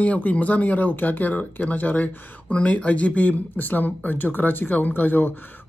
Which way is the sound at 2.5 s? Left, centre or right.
Left.